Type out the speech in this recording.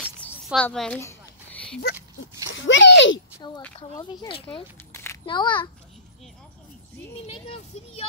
7. Wait! Noah, come over here, okay? Noah. See me making a video.